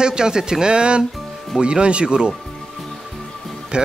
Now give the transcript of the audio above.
사육장 세팅은 뭐 이런 식으로.